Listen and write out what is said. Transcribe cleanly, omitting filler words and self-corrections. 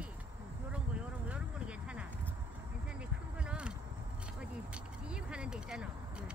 요런 거, 요런 거, 요런 거는 괜찮아. 괜찮은데 큰 거는 어디 비집하는 데 있잖아.